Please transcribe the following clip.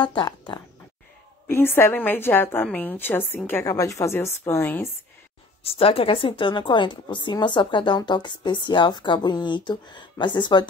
Batata. Pincelo imediatamente assim que acabar de fazer os pães. Estou aqui acrescentando coentro por cima só para dar um toque especial, ficar bonito. Mas vocês podem